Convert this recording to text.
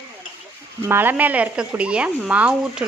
மலை மேலே இருக்கக்கூடிய மாவூற்று.